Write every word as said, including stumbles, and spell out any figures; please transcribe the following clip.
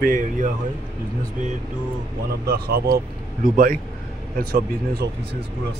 বে এৰিয়া হয়। Business বেটো one of the hub of Dubai. ইয়াত চব বিজনেছ অফিচেছবোৰ আছে।